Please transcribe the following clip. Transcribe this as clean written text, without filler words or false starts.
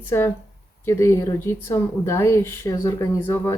Kiedy jej rodzicom udaje się zorganizować.